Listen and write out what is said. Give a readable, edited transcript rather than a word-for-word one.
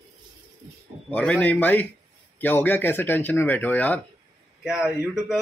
और भाई नईम भाई क्या हो गया, कैसे टेंशन में बैठे हो यार? क्या यूट्यूब पे?